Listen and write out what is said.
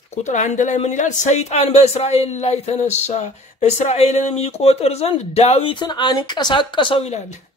ቁጥር 1 ላይ ምን ይላል? ሰይጣን በእስራኤል ላይ ተነሳ፣ እስራኤልንም ይቆጥር ዘንድ ዳዊትን አንቀሳቀሰው ይላል።